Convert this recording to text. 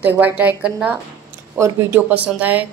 तो एक बार ट्राई करना और वीडियो पसंद आए।